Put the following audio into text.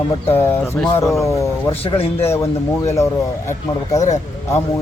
But ಸುಮಾರು ವರ್ಷಗಳ ಹಿಂದೆ ಒಂದು ಮೂವಿಯಲ್ಲಿ ಅವರು ಆ್ಯಕ್ಟ್ ಮಾಡಬೇಕಾದ್ರೆ ಆ ಮೂವಿ.